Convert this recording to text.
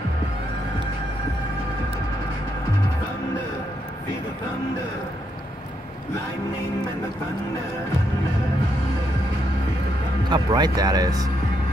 Look how bright that is.